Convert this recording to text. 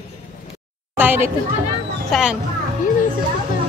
Tayo dito. Saan?